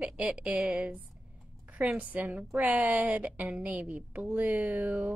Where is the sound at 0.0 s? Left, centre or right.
Centre.